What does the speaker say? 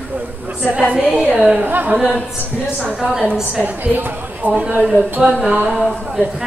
Cette année, on a un petit plus encore de la municipalité. On a le bonheur de